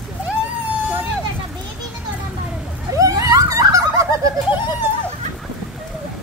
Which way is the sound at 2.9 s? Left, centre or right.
Right.